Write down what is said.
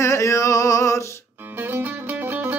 Yor.